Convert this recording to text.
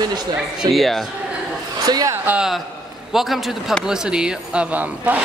Finished though. So Yeah. Yes. So yeah, welcome to the publicity of.